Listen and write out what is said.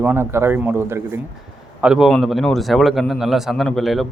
கறவை மாடு வந்திருக்குதுங்க. அதுபோக வந்து பார்த்திங்கன்னா ஒரு செவலக்கன்று நல்லா சந்தன பிள்ளையில்.